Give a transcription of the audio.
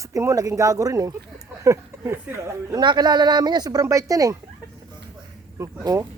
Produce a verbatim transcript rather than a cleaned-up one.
Sa team mo, naging gago rin eh. Nung nakilala namin yan, sobrang bait niyan eh. Oh.